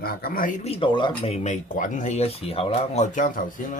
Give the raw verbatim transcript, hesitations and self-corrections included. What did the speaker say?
嗱，咁喺呢度啦，微微滾起嘅時候啦，我將頭先咧。